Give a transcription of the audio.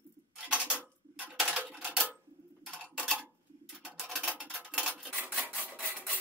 (no speech)